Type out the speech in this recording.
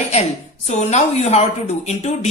L. So now you have to do into